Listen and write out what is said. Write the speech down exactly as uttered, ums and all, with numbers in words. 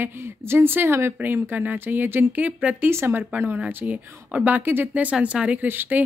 जिनसे हमें प्रेम करना चाहिए, जिनके प्रति समर्पण होना चाहिए। और बाकी जितने सांसारिक रिश्ते।